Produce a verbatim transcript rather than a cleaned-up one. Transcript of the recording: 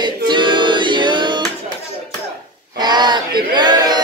To you. Happy birthday.